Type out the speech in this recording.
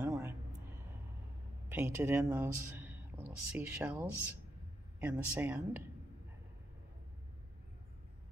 Where I painted in those little seashells and the sand.